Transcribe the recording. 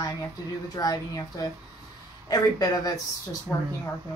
You have to do the driving. You have to, every bit of it's just working, working,